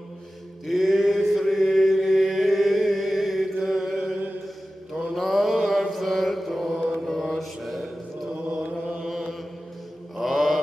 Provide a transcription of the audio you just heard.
Τη θρηνείτε τον άφθαρτον ως εφθορά.